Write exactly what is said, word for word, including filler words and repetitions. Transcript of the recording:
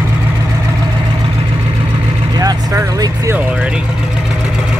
Yeah, it's starting to leak fuel already.